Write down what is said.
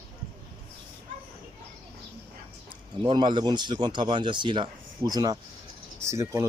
Normalde bunu silikon tabancasıyla ucuna silikonu